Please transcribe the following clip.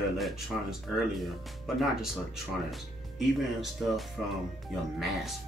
Electronics earlier, but not just electronics, even stuff from your mask.